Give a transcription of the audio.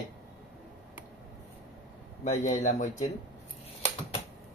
Bề dày là 19.